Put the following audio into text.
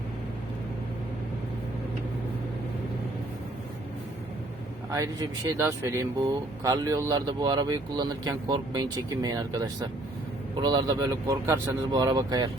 Ayrıca bir şey daha söyleyeyim. Bu karlı yollarda bu arabayı kullanırken korkmayın, çekinmeyin arkadaşlar. Buralarda böyle korkarsanız bu araba kayar.